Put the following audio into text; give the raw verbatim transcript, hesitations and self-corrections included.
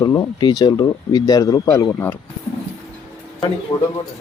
టీచర్లు, విద్యార్థులు పాల్గొన్నారు.